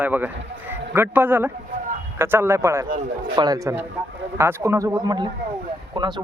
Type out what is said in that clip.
बघा, गटपास झाला का चाललाय पळायला? पळायला चाललाय. आज कुणासोबत म्हटलं? कुणासोबत?